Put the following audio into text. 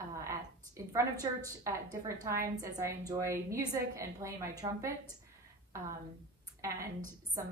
in front of church at different times as I enjoy music and playing my trumpet. And some